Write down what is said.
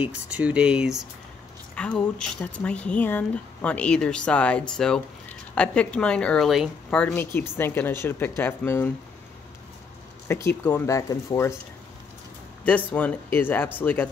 Weeks, 2 days. Ouch, that's my hand on either side. So I picked mine early. Part of me keeps thinking I should have picked Halfmoon. I keep going back and forth. This one is absolutely got